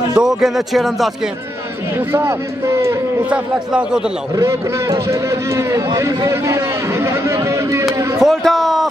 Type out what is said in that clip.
दो गेंदे 6 रन 10 गेंद। मूसा मूसा फ्लैक्स लाओ के उधर लाओ। Full toss.